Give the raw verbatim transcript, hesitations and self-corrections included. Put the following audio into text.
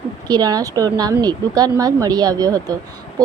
Kirana store નામની દુકાનમાં જ મળી આવ્યો હતો.